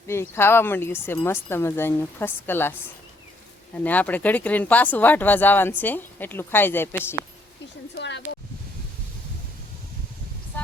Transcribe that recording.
બે ખાવા માંડ્યું છે મસ્ત મજાનું ફર્સ્ટ ક્લાસ. અને આપણે ઘડીક રહીને પાછું વાઢવા જવાનું છે, એટલું ખાઈ જાય પછી.